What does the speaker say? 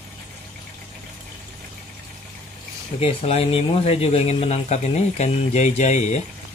Oke, selain Nemo saya juga ingin menangkap ini ikan jai-jai ya.